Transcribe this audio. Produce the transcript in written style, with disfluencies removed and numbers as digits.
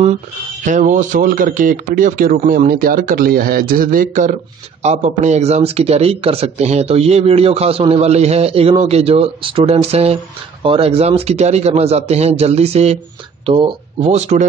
हैं वो सोल्व करके एक PDF के रूप में हमने तैयार कर लिया है, जिसे देखकर आप अपने एग्जाम्स की तैयारी कर सकते हैं। तो ये वीडियो खास होने वाली है इग्नू के जो स्टूडेंट्स हैं और एग्ज़ाम्स की तैयारी करना चाहते हैं जल्दी से, तो वो स्टूडेंट।